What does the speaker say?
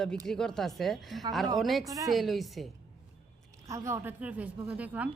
বিক্রি করতেছে আর অনেক সেল হইছে। কালকে হঠাৎ করে ফেসবুকে দেখলাম।